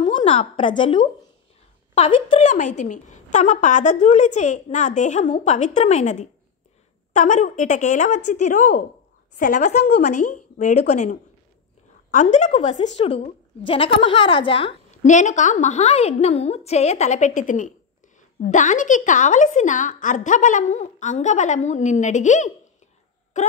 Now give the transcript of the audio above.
నా ప్రజలు పవిత్రులమైతిమి. తమ పాదధూళిచే నా దేహము పవిత్రమైనది. తమరు ఇటకేల వచ్చితిరో సెలవసంగుమని వేడుకొనెను. అందులకు వశిష్ఠుడు, జనక మహారాజా, నేనొక మహాయజ్ఞము చేయ తలపెట్టి తిని. దానికి కావలసిన అర్ధబలము అంగబలము నిన్నడిగి.